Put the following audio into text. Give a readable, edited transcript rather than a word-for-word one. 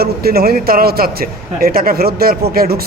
উত্তীর্ণ হয়নি তারাও চাচ্ছে এই টাকা ফেরত দেওয়ার প্রক্রিয়া ঢুকছে।